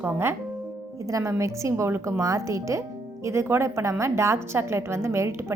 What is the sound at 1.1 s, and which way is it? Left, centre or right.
A woman's voice, right.